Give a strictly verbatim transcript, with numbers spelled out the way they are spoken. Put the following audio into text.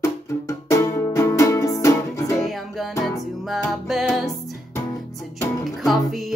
So today I'm gonna do my best to drink coffee.